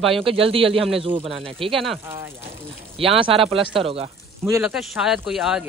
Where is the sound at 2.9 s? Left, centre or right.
Right.